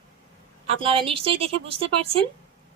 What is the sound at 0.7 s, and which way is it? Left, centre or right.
A woman's voice, centre.